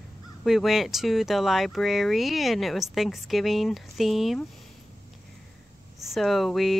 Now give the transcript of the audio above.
We went to the library and it was Thanksgiving theme. So we